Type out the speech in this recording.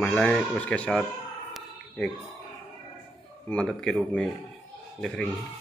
महिलाएं उसके साथ एक मदद के रूप में दिख रही हैं।